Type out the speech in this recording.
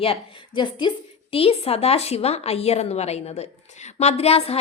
Justice T Sadashiva Iyer എന്ന് പറയുന്നത്. മദ്രാസ്.